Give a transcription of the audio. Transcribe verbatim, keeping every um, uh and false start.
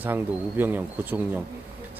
상도, 우병영, 고종영.